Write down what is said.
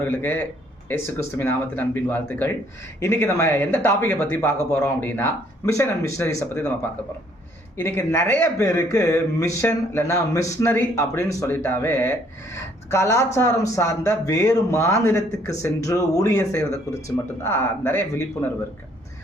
அவர்களுக்கு இயேசு கிறிஸ்துவின் நாமத்தின் அன்பின் வாழ்த்துக்கள். இன்னைக்கு நம்ம எந்த டாப்பிக்கை பற்றி பார்க்க போகிறோம் அப்படின்னா, மிஷன் அண்ட் மிஷினரிஸை பற்றி நம்ம பார்க்க போகிறோம். இன்னைக்கு நிறைய பேருக்கு மிஷன் இல்லைன்னா மிஷினரி அப்படின்னு சொல்லிட்டாவே கலாச்சாரம் சார்ந்த வேறு மாநிலத்துக்கு சென்று ஊழியம் செய்கிறத குறித்து மட்டும்தான் நிறைய விழிப்புணர்வு இருக்கு.